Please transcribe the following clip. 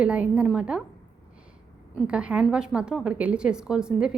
ఇలా అయిందనమాట. ఇంకా హ్యాండ్ వాష్ మాత్రం అక్కడికి వెళ్ళి చేసుకోవాల్సిందే.